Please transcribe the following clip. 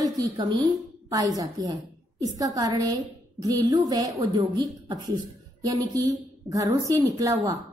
की कमी पाई जाती है। इसका कारण है घरेलू व औद्योगिक अपशिष्ट, यानी कि घरों से निकला हुआ।